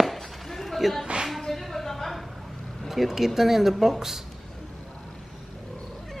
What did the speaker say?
Cute. Cute kitten in the box.